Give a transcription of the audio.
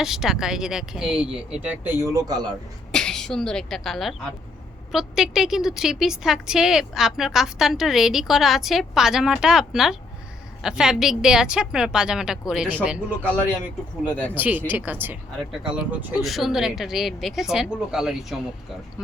টাকা। এই যে দেখেন, এই যে এটা একটা ইয়েলো কালার, সুন্দর একটা কালার। প্রত্যেকটাই কিন্তু থ্রি পিস থাকছে। আপনার কাফতানটা রেডি করা আছে, পাজামাটা আপনার ফ্যাব্রিক দেয়া আছে, আপনারা পাজামাটা করে নেবেন। সবগুলো কালারই আমি একটু খুলে দেখাচ্ছি। জি ঠিক আছে। আরেকটা কালার হচ্ছে খুব সুন্দর একটা রেড, দেখেছেন? সবগুলো কালারই চমৎকার।